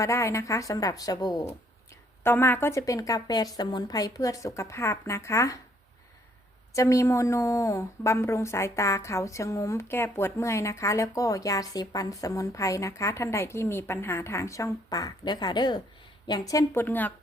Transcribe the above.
ได้นะคะสำหรับสบู่ ต่อมาก็จะเป็นกาแฟสมุนไพรเพื่อสุขภาพนะคะ จะมีโมโนบำรุงสายตาขาวชะงุ้มแก้ปวดเมื่อยนะคะ แล้วก็ยาสีฟันสมุนไพรนะคะ ท่านใดที่มีปัญหาทางช่องปากเด้อค่ะเด้ออย่างเช่นปวดเหงือก